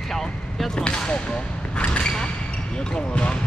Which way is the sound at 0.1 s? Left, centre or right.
Centre.